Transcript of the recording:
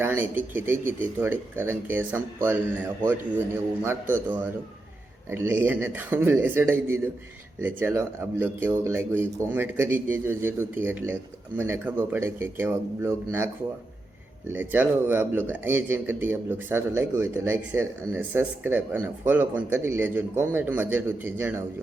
રાણી તીખી થઈ ગઈ હતી થોડીક, કારણ કે સંપલ ને હોટિયું ને એવું મારતો હતો હારો, એટલે એને થાંભલે ચડાવી દીધો. એટલે ચાલો, આ બ્લોગ કેવો લાગ્યો એ કોમેન્ટ કરી દેજો જરૂરથી, એટલે મને ખબર પડે કે કેવા બ્લોગ નાખવા. એટલે ચાલો, હવે આ બ્લોગ અહીંયા ચેન્જ કરી દઈએ. આ બ્લોગ સારો લાગ્યો હોય તો લાઈક, શેર અને સબસ્ક્રાઈબ અને ફોલો પણ કરી લેજો અને કોમેન્ટમાં જરૂરથી જણાવજો.